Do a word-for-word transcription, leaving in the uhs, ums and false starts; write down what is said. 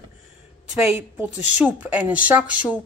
Twee potten soep en een zak soep.